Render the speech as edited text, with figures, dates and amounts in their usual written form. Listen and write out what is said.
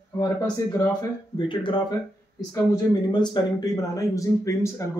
हमारे पास एक ग्राफ है, वेटेड ग्राफ है, इसका मुझे minimal spanning tree बनाना है यूजिंग प्रिम्स।